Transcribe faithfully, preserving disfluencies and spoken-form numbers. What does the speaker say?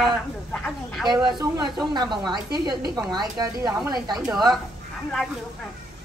Kêu xuống xuống thăm bà ngoại xíu cho biết bà ngoại đi là không có lên chảy được. Không lên được nè.